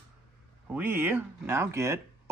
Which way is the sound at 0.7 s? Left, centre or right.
Centre.